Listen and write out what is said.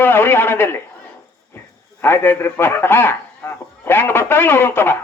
ಅವ್ರಿಗೆ ಹಾಡಂದಿಲ್ಲಿ. ಆಯ್ತಾಯ್ತ್ರಿಪ್ಪ. ಹಾ, ಹೆಂಗ್ ಬರ್ತಾರ ನೋಡು ತಮ್ಮ.